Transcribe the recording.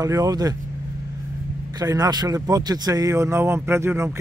Ali ovde, kraj naše lepotice i na ovom predivnom